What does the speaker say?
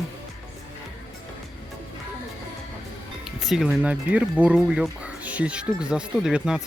Цілий набір бурульок 6 штук за 119.